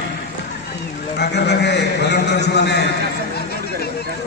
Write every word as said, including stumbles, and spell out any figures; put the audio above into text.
ପାଖେ ପାଖେ ଭଲେଣ୍ଟିୟର୍ସ ମାନେ।